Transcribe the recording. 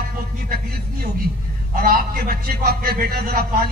आपको उतनी तकलीफ नहीं होगी। और आपके बच्चे को आपके बेटा जरा पानी।